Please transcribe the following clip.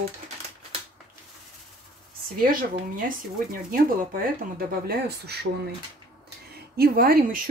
Свежего у меня сегодня не было, поэтому добавляю сушеный. И варим еще.